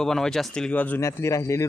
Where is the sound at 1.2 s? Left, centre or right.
Left.